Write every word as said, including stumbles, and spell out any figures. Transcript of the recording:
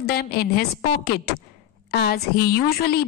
Them in his pocket, as he usually.